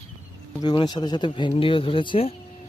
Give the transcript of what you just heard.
বেগুনের সাথে সাথে ভেন্ডিও ধরেছে।